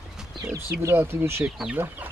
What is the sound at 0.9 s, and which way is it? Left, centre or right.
Speech, right.